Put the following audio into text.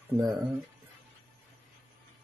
No.